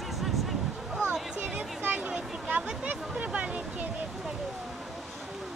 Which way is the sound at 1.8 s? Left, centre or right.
Right.